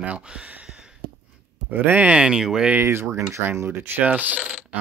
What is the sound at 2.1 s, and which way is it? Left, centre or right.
Speech, centre.